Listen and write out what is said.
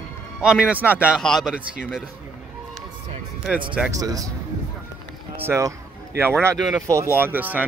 Well, I mean, it's not that hot, but it's humid. It's Texas. It's Texas. So, yeah, we're not doing a full vlog this time.